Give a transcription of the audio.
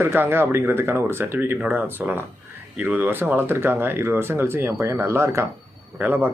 இருக்காங்க அப்படிங்கிறதுக்கான ஒரு சர்டிஃபிகேட்டோட சொல்லலாம். 20 வருஷம் வளர்த்துருக்காங்க, 20 வருஷம் கழிச்சு என் பையன் நல்லா இருக்கான், வேலை பார்க்க.